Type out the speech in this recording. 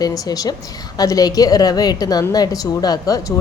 ശേഷം അതിലേക്ക് റവ ഇട്ട് നന്നായിട്ട് ചൂടാക്കുക.